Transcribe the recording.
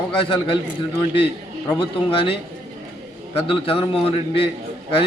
అవకాశాలు కల్పించినటువంటి ప్రభుత్వం కానీ, పెద్దలు చంద్రమోహన్ రెడ్డి కానీ.